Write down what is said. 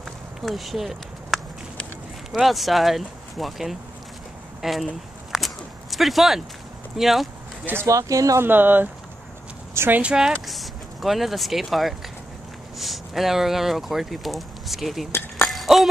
Holy shit. We're outside walking, and it's pretty fun, you know? Just walking on the train tracks, going to the skate park, and then we're gonna record people skating. Oh.